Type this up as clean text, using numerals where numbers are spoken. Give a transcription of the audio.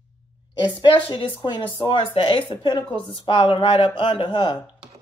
Especially this Queen of Swords. The Ace of Pentacles is falling right up under her.